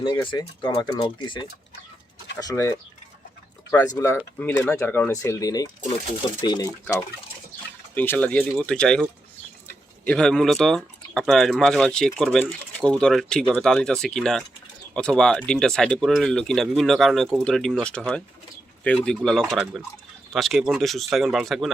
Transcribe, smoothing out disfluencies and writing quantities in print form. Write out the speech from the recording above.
জেনে গেছে, তো আমাকে নক দিছে। আসলে প্রাইসগুলা মিলে না, যার কারণে সেল দিই নাই, কোনো কবুতর দিই নাই কাউকে। তো ইনশাল্লাহ দিয়ে দিব। তো যাই হোক, এভাবে মূলত আপনারা মাঝে মাঝে চেক করবেন কবুতরের ঠিকভাবে তা দিতেছে কিনা, অথবা ডিমটা সাইডে পড়ে রইল কিনা। বিভিন্ন কারণে কবুতরের ডিম নষ্ট হয়, তো এই দিকগুলো লক্ষ্য রাখবেন। তো আজকে এই পর্যন্ত, সুস্থ থাকবেন, ভালো থাকবেন।